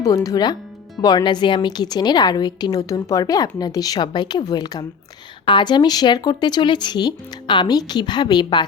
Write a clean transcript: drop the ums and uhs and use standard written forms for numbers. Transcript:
বন্ধুরা, বর্ণাজিয়ামি কিচেনের আরও একটি নতুন পর্বে আপনাদের সবাইকে welcome. আজ আমি শেয়ার করতে চলেছি আমি কিভাবে।